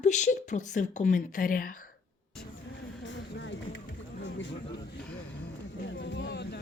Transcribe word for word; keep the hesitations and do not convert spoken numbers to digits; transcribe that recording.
Пишіть про це в коментарях.